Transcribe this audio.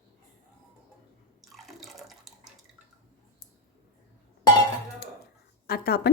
आता आपण